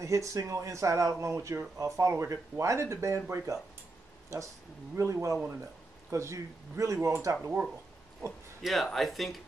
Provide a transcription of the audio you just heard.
Hit single Inside Out along with your follow record. Why did the band break up? That's really what I want to know, because you really were on top of the world. Yeah, I think.